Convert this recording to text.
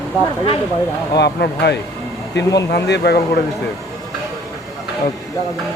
ও, আপনার ভাই 3 মণ ধান দিয়ে বেগল করে দিছে।